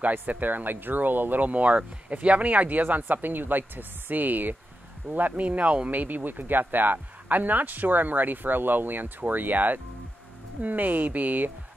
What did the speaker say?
Guys sit there and like drool a little more. If you have any ideas on something you'd like to see, let me know. Maybe we could get that. I'm not sure I'm ready for a lowland tour yet. Maybe.